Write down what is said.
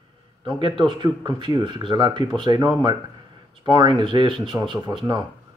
Don't get those two confused, because a lot of people say, no, my sparring is this and so on and so forth. No.